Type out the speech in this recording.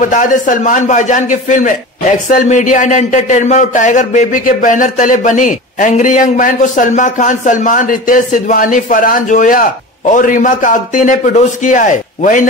बता दें, सलमान भाईजान की film Excel media and entertainment और टाइगर बेबी के बैनर तले बनी angry young man को सलमान खान, सलमान, रितेश सिधवानी, फरहान जोया और रीमा कागती ने प्रोड्यूस किया है। वहीं।